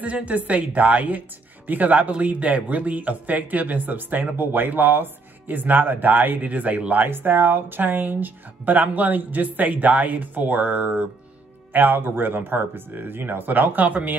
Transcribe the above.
Hesitant to say diet because I believe that really effective and sustainable weight loss is not a diet, it is a lifestyle change. But I'm gonna just say diet for algorithm purposes, you know. So don't come for me.